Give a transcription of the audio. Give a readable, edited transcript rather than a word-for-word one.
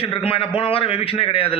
இருக்குமா? ஏன்னா போன வாரம் எவிக்ஷனே கிடையாது.